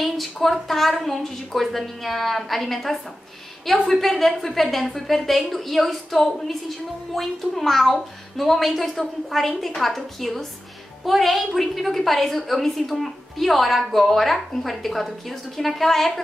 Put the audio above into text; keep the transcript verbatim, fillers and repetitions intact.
Cortar um monte de coisa da minha alimentação. E eu fui perdendo, fui perdendo, fui perdendo e eu estou me sentindo muito mal. No momento eu estou com quarenta e quatro quilos. Porém, por incrível que pareça, eu me sinto pior agora com quarenta e quatro quilos do que naquela época.